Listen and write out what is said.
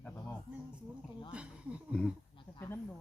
10 ตรง จะเป็นน้ำโด